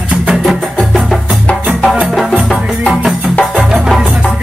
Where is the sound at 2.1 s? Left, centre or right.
Centre.